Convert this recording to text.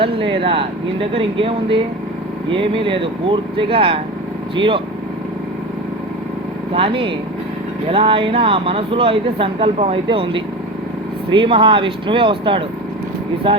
లేదా ఈయన దగ్గర ఇంకేముంది? ఏమీ లేదు, పూర్తిగా జీరో. కానీ ఎలా అయినా ఆ మనసులో అయితే సంకల్పం అయితే ఉంది, శ్రీ మహావిష్ణువే వస్తాడు ఈసారి.